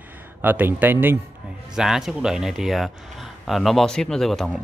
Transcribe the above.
Ở tỉnh Tây Ninh. Giá chiếc cục đẩy này thì nó bao ship nó rơi vào tổng.